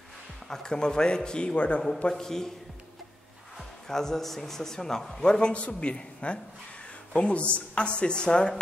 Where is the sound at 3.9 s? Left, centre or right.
Centre.